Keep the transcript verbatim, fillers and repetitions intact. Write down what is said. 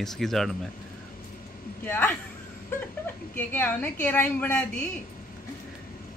इसकी जाड़ में। क्या के क्या ना के राइम बना दी।